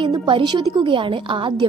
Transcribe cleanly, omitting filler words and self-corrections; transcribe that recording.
എന്ന് പരിശോധിക്കുകയാണ് ആദ്യം.